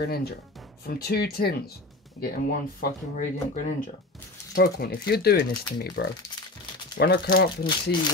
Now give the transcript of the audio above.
Greninja. From two tins, I'm getting one fucking Radiant Greninja. Pokemon, if you're doing this to me, bro, when I come up and see you